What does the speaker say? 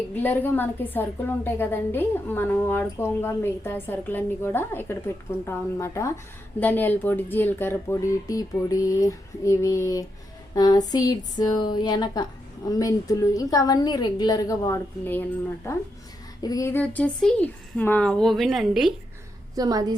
రెగ్యులర్గా మనకి సరుకులు ఉంటాయి కదండి, మనం వాడుకోగా మిగతా సరుకులన్నీ కూడా ఇక్కడ పెట్టుకుంటాం అనమాట. ధనియాల పొడి, జీలకర్ర పొడి, టీ పొడి, ఇవి సీడ్స్, వెనక మెంతులు, ఇంకా అవన్నీ రెగ్యులర్గా వాడుకున్నాయి అన్నమాట. ఇది వచ్చేసి మా ఓవెన్ అండి. సో మాది.